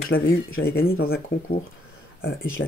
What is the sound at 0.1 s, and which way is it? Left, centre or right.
Speech, left.